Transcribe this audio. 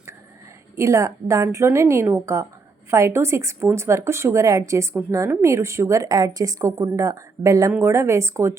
ఇలా దాంట్లోనే నేను ఒక 5 to 6 spoons వరకు షుగర్ యాడ్ చేసుకుంటున్నాను. మీరు షుగర్ యాడ్ చేసుకోకుండా బెల్లం కూడా వేసుకోవచ్చు.